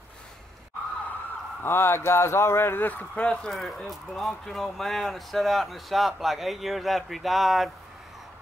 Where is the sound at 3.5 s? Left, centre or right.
Centre.